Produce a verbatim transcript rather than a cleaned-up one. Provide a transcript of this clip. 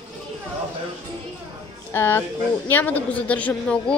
Ако няма да го задържа много,